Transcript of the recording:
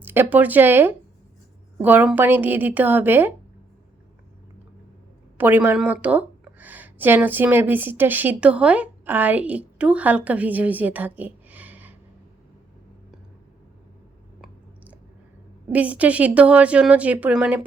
এ পর্যায়ে গরম পানি দিয়ে দিতে হবে পরিমাণ মতো, যেন সিমের বিচিটা সিদ্ধ হয় আর একটু হালকা ভিজে ভিজে থাকে। বিচিটা সিদ্ধ হওয়ার জন্য যে পরিমাণে